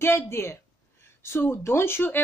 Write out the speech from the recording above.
Get there. So don't you.